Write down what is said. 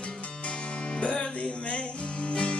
Burley May.